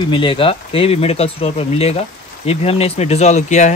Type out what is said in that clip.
मिलेगा, कहीं भी मेडिकल स्टोर पर मिलेगा। ये भी हमने इसमें डिज़ोल्व किया है।